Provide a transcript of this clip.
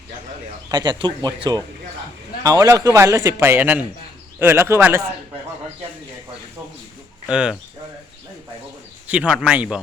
อยากแล้วแล้ว ขจัดทุกข์หมดโศก เอาแล้วคือว่าแล้วสิไปอันนั้น เออแล้วคือว่าแล้ว ไปฮอดขอนแก่นนี่ไงก่อนไปส่งอีกอยู่ เออ แล้วสิไปบ่บ่นี่ คิดฮอดใหม่บ่